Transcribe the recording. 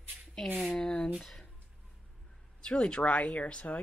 And it's really dry here, so I